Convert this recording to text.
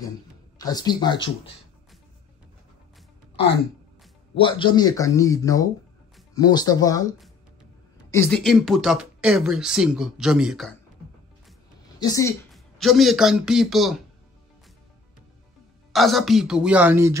Again, I speak my truth. And what Jamaica need now, most of all, is the input of every single Jamaican. You see, Jamaican people, as a people, we all need